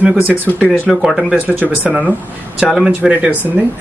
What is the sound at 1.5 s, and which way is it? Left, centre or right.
Speech, right.